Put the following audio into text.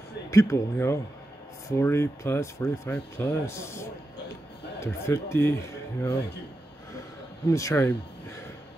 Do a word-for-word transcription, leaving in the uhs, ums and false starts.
People, you know, forty plus, forty-five plus, they're fifty, you know. I'm just trying.